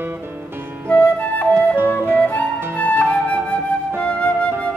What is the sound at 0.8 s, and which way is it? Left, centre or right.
Flute, left.